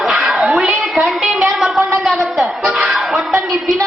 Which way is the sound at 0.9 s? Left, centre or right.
Centre.